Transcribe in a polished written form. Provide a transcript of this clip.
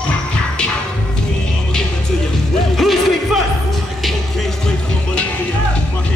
Who's going first?